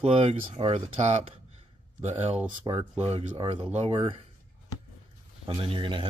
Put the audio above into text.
Plugs are the top, the L spark plugs are the lower, and then you're going to